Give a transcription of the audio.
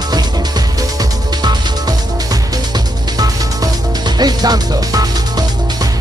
E intanto.